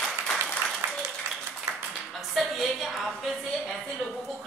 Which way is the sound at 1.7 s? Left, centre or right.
Right.